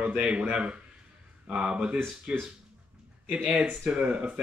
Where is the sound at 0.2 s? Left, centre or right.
Right.